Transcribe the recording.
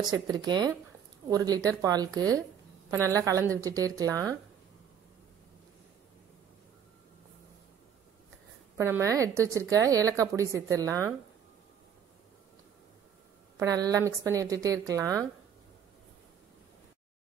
சேர்த்துருக்கேன் 1 லிட்டர் பாலுக்கு. இப்போ நல்லா கலந்து விட்டுட்டே இருக்கலாம். இப்போ நம்ம எடுத்து வச்சுருக்க ஏலக்காய் பொடி சேர்த்துடலாம். இப்போ நல்லா மிக்ஸ் பண்ணி விட்டுட்டே இருக்கலாம்.